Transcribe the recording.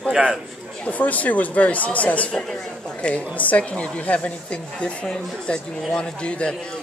Yeah. The first year was very successful. Okay, in the second year, do you have anything different that you want to do that?